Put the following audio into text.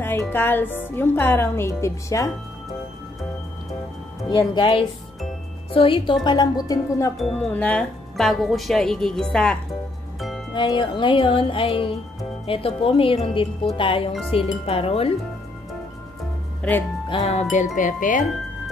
Ay kals, yung parang native siya. Yan guys. So ito, palambutin ko na po muna bago ko siya igigisa. Ngayon ay, ito po, mayroon din po tayong siling parol, red bell pepper.